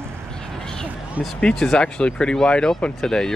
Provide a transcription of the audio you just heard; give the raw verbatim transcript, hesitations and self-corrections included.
This beach is actually pretty wide open today.